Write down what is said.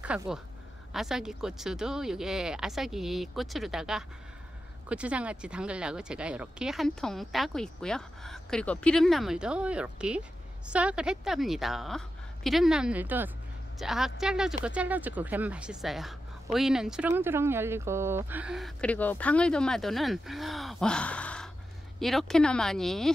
하고 아사기 고추도 이게 아사기 고추로다가 고추장같이 담그려고 제가 이렇게 한 통 따고 있고요. 그리고 비름나물도 이렇게 수확을 했답니다. 비름나물도 쫙 잘라주고 잘라주고 그러면 맛있어요. 오이는 주렁주렁 열리고, 그리고 방울토마토는 와 이렇게나 많이.